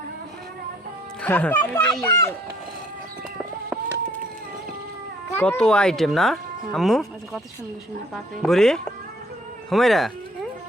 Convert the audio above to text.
কত আইটেম না আম্মু? কত সুন্দর সুন্দর পাপড়ি। বুড়ি হুমায়রা।